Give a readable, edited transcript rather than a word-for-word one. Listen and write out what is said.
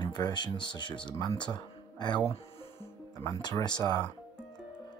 Versions such as the Manta L, the Manta SR.